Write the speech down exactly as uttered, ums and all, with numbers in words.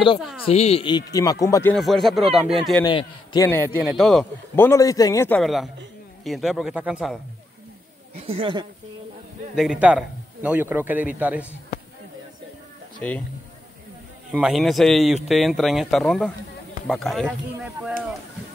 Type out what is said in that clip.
Sí, y, y Macumba tiene fuerza, pero también tiene, tiene, tiene todo. Vos no le diste en esta, ¿verdad? ¿Y entonces por qué estás cansada? De gritar. No, yo creo que de gritar es. Sí. Imagínese y usted entra en esta ronda, va a caer. Ahora sí me puedo.